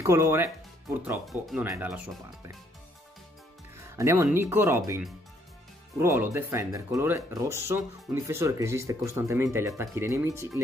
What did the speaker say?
Il colore purtroppo non è dalla sua parte. Andiamo a Nico Robin. Ruolo Defender, colore rosso, un difensore che resiste costantemente agli attacchi dei nemici.